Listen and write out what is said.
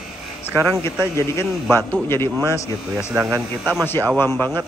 Sekarang kita jadikan batu jadi emas gitu ya. Sedangkan kita masih awam banget.